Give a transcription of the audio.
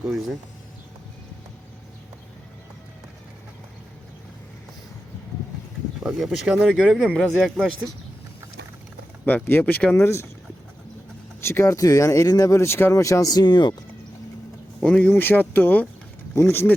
O yüzden. Bak yapışkanları görebiliyor musun? Biraz yaklaştır. Bak yapışkanları çıkartıyor. Yani elinde böyle çıkarma şansın yok. Onu yumuşattı o. Bunun içinde.